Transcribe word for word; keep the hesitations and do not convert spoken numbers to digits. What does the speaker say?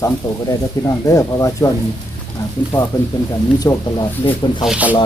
สองตัวก็ได้เด้อพี่น้องเด้อเพราะว่าช่วงนี้อ่าคุณพ่อเพิ่นเพิ่นก็มีโชคตลอดเลขเพิ่นเข้าตลอด